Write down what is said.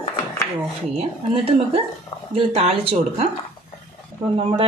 Of ചെയ്യാം. എന്നിട്ട് നമുക്ക് ഇതിൽ താളിച്ച് കൊടുക്കാം. അപ്പം നമ്മുടെ